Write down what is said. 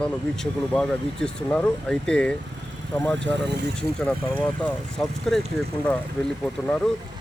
వీక్షకులు బాగా వీక్షిస్తున్నారు. అయితే సమాచారాన్ని వీక్షించిన తర్వాత సబ్స్క్రైబ్ చేయకుండా వెళ్ళిపోతున్నారు.